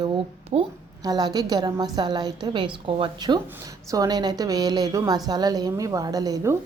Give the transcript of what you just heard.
ఉప్పు, అలాగే గరం మసాలా అయితే వేసుకోవచ్చు. సో నేనైతే వేయలేదు, మసాలాలు ఏమీ వాడలేదు.